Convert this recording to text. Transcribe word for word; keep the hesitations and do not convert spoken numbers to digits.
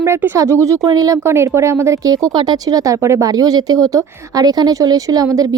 আমরা একটু সাজুগুজু করে নিলাম, কারণ এরপরে আমাদের কেকও কাটা ছিল, তারপরে বাড়িও যেতে হতো। আর এখানে চলে এসেছিলো আমাদের।